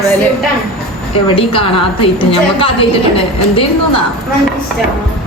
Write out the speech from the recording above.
എവിടെയും കാണാത്ത ഐറ്റം ഞമ്മക്ക് ആദ്യമായിട്ടുണ്ട്. എന്തായിരുന്നു? ഇഷ്ടമാണ്.